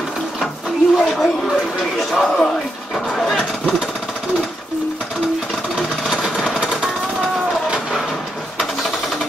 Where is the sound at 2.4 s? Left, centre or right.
Centre.